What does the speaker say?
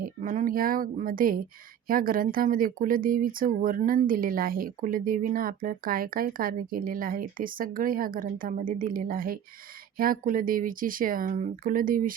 म्हणून ह्या ग्रंथामध्ये कुलदेवीचं वर्णन दिलेलं आहे. कुलदेवीनं आपलं काय काय कार्य केलेलं आहे ते सगळे ह्या ग्रंथामध्ये दिलेलं आहे. ह्या कुलदेवीशी.